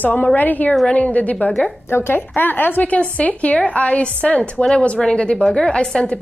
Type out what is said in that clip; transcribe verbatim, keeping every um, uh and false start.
So I'm already here running the debugger, okay? And as we can see here, I sent, when I was running the debugger, I sent the